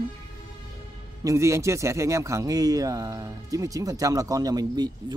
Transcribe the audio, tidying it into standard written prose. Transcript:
Những gì anh chia sẻ thì anh em khả nghi là 99% là con nhà mình bị.